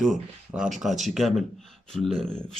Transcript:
راه غتلقى هادشي كامل في.